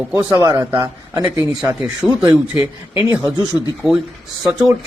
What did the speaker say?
લોકો સવાર હતા અને તેની સાથે શું થયું છે એની હજુ સુધી કોઈ સચોટ.